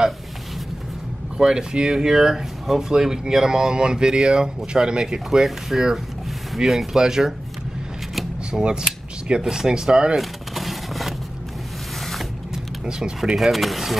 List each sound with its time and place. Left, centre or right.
1.4 s speech: centre
8.5 s speech: right
10.1 s vehicle: centre
13.4 s speech: centre